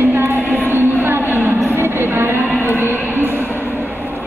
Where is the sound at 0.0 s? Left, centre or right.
Right.